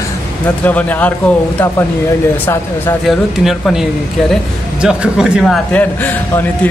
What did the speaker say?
नत्र भने अर्को उता पनि अहिले साथीहरू तिनीहरू पनि के अरे जबको खोजीमा आएको थिए। अनि।